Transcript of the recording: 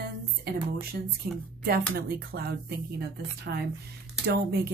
And emotions can definitely cloud thinking at this time. Don't make